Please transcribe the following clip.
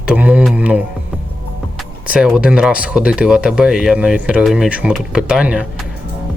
Тому, ну, це один раз сходити в АТБ, і я навіть не розумію, чому тут питання.